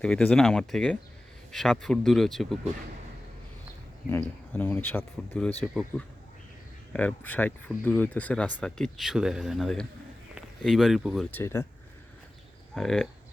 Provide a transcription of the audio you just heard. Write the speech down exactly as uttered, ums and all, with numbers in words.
পাইতেছে না, আমার থেকে সাত ফুট দূরে হচ্ছে পুকুর। আনুমানিক সাত ফুট দূরে হচ্ছে পুকুর, আর ষাট ফুট দূরে হইতেছে রাস্তা, কিচ্ছু দেখা যায় না। দেখেন এই বাড়ির পুকুর হচ্ছে এটা। আর।